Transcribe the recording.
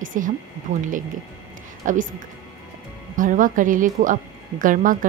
इसे हम भून लेंगे। अब इस भरवा करेले को आप गर्मा।